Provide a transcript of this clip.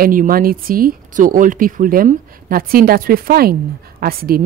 Ɛn yumaniti to ol pipul dɛn na tin dat we fayn, as i de